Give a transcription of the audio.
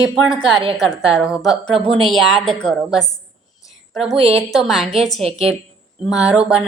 પણ કાર્ય કરતા રહો, પ્રભુને યાદ કરો બસ. પ્રભુ એ જ તો માંગે છે કે મારો.